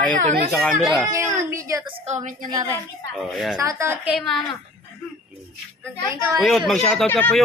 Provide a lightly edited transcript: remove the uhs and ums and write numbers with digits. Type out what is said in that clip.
Ayaw tumingin sa camera. Like nyo yung video, tapos comment nyo na rin. Oh, ayan. Shoutout kay Mama. Thank you. Puyot, mag-shoutout ka, Puyot.